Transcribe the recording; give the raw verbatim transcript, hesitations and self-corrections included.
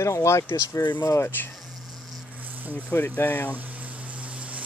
They don't like this very much when you put it down.